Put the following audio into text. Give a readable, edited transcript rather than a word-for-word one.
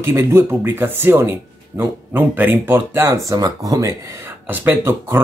Ultime due pubblicazioni, non per importanza ma come aspetto.